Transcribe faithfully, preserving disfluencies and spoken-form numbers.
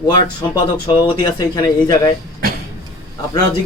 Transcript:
Word সম্পাদক সভাপতি আছে এখানে এই জায়গায়। আপনারা।